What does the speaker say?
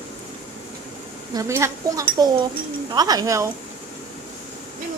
เหมือนมีทั้งกุ้งทั้งปูแล้วก็ไข่เชลล์ ไม่รู้